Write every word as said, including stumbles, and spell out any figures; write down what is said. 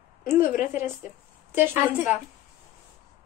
No dobra, teraz ty. Też mam A ty- dwa.